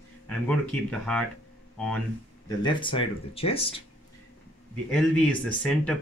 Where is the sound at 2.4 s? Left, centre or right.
Centre.